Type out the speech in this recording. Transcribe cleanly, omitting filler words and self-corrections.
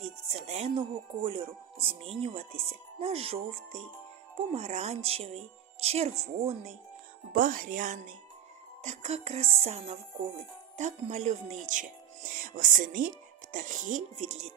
Від зеленого кольору змінюватися на жовтий, помаранчевий, червоний, багряний. Така краса навколо, так мальовниче. Восени птахи відлітають.